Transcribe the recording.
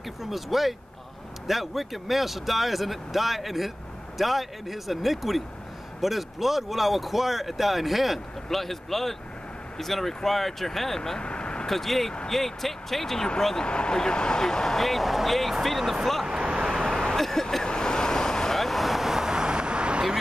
From his way, that wicked man shall die in his iniquity, but his blood will I require at thine hand. His blood, he's gonna require at your hand, man. Because you ain't changing your brother, or you ain't feeding the flock. All right.